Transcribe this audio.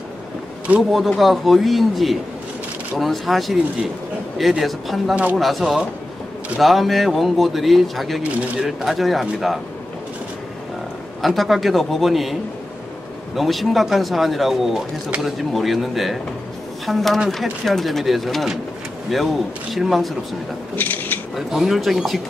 그 보도가 허위인지 또는 사실인지에 대해서 판단하고 나서 그 다음에 원고들이 자격이 있는지를 따져야 합니다. 안타깝게도 법원이 너무 심각한 사안이라고 해서 그런지 모르겠는데 판단을 회피한 점에 대해서는 매우 실망스럽습니다. 법률적인